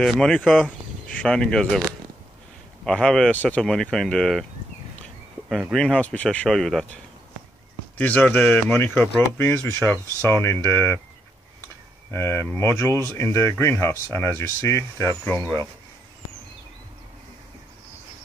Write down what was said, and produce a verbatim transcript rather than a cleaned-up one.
The Monica shining as ever. I have a set of Monica in the uh, greenhouse, which I show you that. These are the Monica broad beans which have sown in the uh, modules in the greenhouse, and as you see, they have grown well.